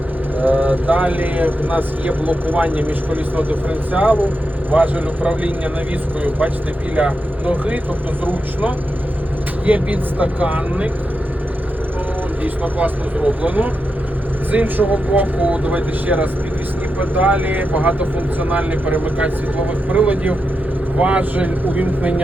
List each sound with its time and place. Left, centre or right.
0.3 s speech: right
7.4 s speech: right
12.4 s speech: right